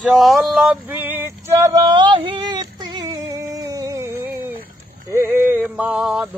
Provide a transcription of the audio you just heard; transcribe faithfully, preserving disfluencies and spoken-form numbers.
जल बीच रही ए माधो।